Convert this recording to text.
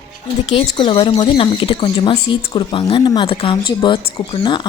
இந்த கேஜ்குள்ளே வரும்போது நம்மக்கிட்ட கொஞ்சமாக சீட்ஸ் கொடுப்பாங்க. நம்ம அதை காமிச்சு பேர்ட்ஸ் கூப்பிட்டோம்னா.